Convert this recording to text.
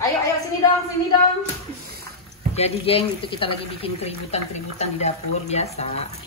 Ayo, ayo sini dong, sini dong. Jadi geng, itu kita lagi bikin keributan-keributan di dapur biasa.